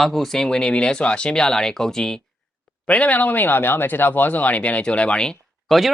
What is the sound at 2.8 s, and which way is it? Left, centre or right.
Speech, left.